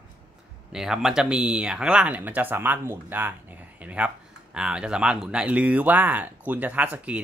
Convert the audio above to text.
นี่ครับมันจะมีข้างล่างเนี่ยมันจะสามารถหมุนได้นะครับเห็นไหมครับมันจะสามารถหมุนได้หรือว่าคุณจะ touch screen.